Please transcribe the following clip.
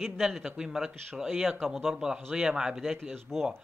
جدا لتكوين مراكز شرائية كمضاربة لحظية مع بداية الأسبوع.